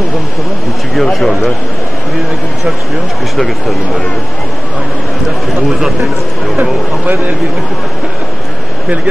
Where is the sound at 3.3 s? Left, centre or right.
Centre.